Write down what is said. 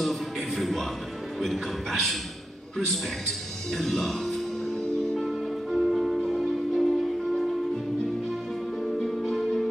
Serve everyone with compassion, respect and love.